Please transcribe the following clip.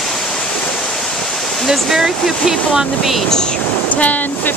And there's very few people on the beach. 10,